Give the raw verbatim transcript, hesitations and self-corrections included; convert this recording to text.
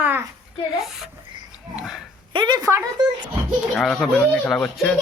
Photo তুলছি। আর দেখো balloon নিয়ে খেলা করছে।